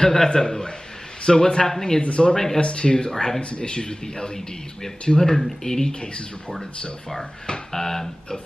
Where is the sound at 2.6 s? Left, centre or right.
Left.